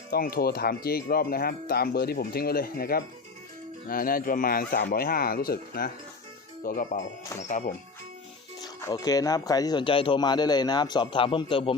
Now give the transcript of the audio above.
ต้องโทรถามเจ๊อีกรอบนะครับ ตามเบอร์ที่ผมทิ้งไว้เลยนะครับ น่าจะประมาณ 305 รู้สึกนะ ตัวกระเป๋านะครับผม โอเคนะครับ ใครที่สนใจโทรมาได้เลยนะครับ สอบถามเพิ่มเติมผม